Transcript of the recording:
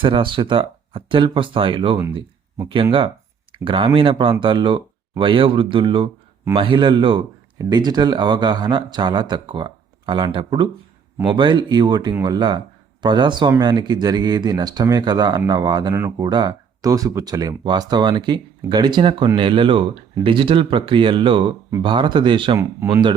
అక్షరాస్యత అత్యల్ప స్థాయిలో ఉంది. ముఖ్యంగా గ్రామీణ ప్రాంతాల్లో, వయోవృద్ధుల్లో, మహిళల్లో డిజిటల్ అవగాహన చాలా తక్కువ. అలాంటప్పుడు మొబైల్ ఈ ఓటింగ్ వల్ల ప్రజాస్వామ్యానికి జరిగేది నష్టమే కదా అన్న వాదనను కూడా తోసిపుచ్చలేం. వాస్తవానికి గడిచిన కొన్నేళ్లలో డిజిటల్ ప్రక్రియల్లో భారతదేశం ముందడుగు.